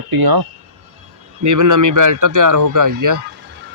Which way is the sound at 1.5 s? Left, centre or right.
Right.